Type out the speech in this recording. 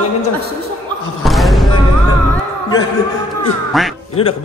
Kenceng. Ah, serius aku. Apaan? Enggak. Ini udah.